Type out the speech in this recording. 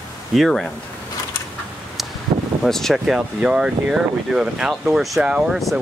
year-round. Let's check out the yard here. We do have an outdoor shower, so